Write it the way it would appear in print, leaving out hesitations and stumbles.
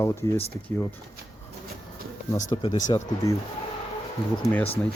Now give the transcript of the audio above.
От є такі от на 150 кубів двохмісний.